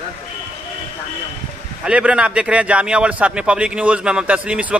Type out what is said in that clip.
Hello everyone, आप देख रहे हैं जामिया वर्ल्ड, साथ में पब्लिक न्यूज़। मैं मोहम्मद तस्लीम। इस वक्त।